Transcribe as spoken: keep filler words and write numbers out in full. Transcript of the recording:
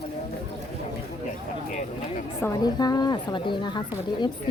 สวัสดีค่ะ สวัสดีนะคะ สวัสดี เอฟ ซี.